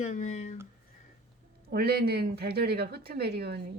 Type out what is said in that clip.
원래는 달달이가 포트메리온.